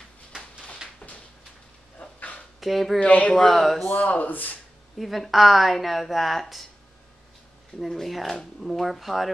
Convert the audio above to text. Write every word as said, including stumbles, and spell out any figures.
Gabriel, Gabriel Blows. Blows. Even I know that. And then we have more pottery.